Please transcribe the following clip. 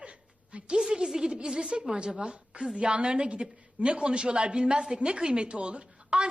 Ha, gizli gizli gidip izlesek mi acaba? Kız yanlarına gidip ne konuşuyorlar bilmezsek ne kıymeti olur?